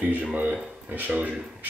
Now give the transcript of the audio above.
Fusion mode, it shows you.